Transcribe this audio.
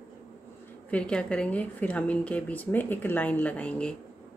फिर क्या करेंगे, फिर हम इनके बीच में एक लाइन लगाएंगे।